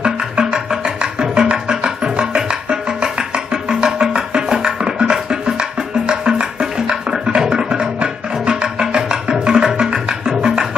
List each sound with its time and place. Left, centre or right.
0.0 s music: right